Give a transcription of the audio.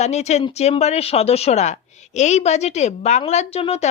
জানিয়েছেন চেম্বারের সদস্যরা। এই বাজেটে বাংলার জন্য।